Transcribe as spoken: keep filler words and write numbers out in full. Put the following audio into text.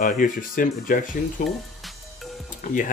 Uh, here's your SIM ejection tool. You have